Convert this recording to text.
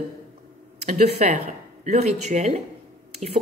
De faire le rituel, il faut.